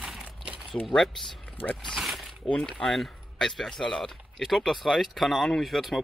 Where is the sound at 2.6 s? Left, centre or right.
Centre.